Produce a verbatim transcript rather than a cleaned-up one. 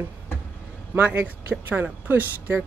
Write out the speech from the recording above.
My ex kept trying to push their